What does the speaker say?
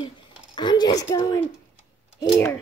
I'm just going here.